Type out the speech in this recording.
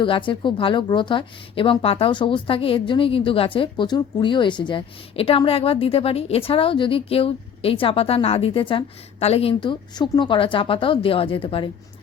গাছের খুব ভালো গ্রোথ হয় এবং পাতাও সবুজ থাকে, এর জন্যই কিন্তু গাছে প্রচুর কুড়িও এসে যায়। এটা আমরা একবার দিতে পারি। এছাড়াও যদি কেউ এই চা পাতা না দিতে চান তাহলে কিন্তু শুকনো করা চা পাতাও দেওয়া যেতে পারে।